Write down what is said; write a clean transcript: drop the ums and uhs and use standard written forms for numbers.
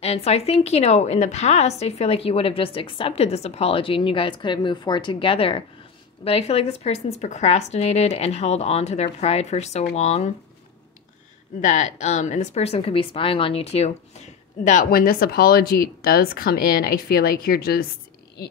And so I think, you know, in the past, I feel like you would have just accepted this apology and you guys could have moved forward together. But I feel like this person's procrastinated and held on to their pride for so long that, and this person could be spying on you too, that when this apology does come in, I feel like you're just,